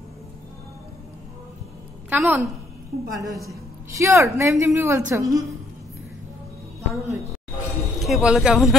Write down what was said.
কেমন? খুব ভালো হয়েছে। শিওর না এমনি এমনি বলছো? দারুণ হয়েছে। খেয়ে বলো কেমন।